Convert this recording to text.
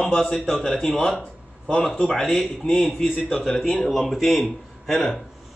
لمبة 36 واط، فهو مكتوب عليه 2 في 36. اللمبتين هنا.